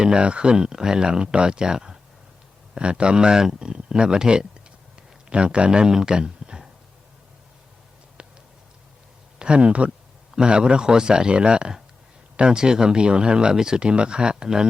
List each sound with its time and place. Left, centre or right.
0.0 s speech: centre
8.2 s a sound: right
9.4 s speech: right